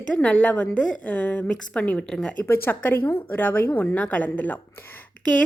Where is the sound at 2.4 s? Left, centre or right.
Left.